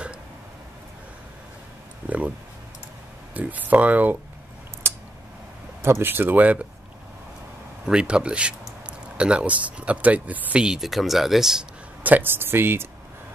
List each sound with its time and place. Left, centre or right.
2.0 s speech: centre
3.3 s speech: right
5.8 s speech: right
7.8 s speech: centre
10.6 s speech: centre
12.0 s speech: right